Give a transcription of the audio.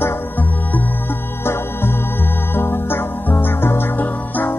(no speech)